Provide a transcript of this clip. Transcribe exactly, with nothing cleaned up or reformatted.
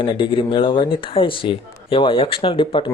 અને ડિગ્રી મેળવવાની થાય છે એવા એક્સટર્નલ ડિપાર્ટમેન્ટ.